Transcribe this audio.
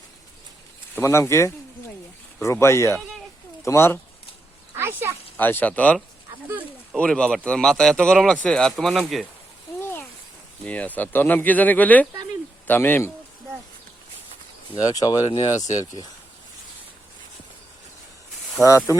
তোমার নাম কি? রুবাইয়া। তোমার? আয়শা। তোর? ওরে বাবা, তোর মাথা এত গরম লাগছে। আর তোমার নাম কি? নিয়ে। আর তোর নাম কি জানি কইলি? তামিম। যাক, সবাই নিয়ে আসে আর কি। হ্যাঁ, তুমি।